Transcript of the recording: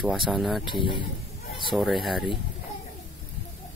Suasana di sore hari.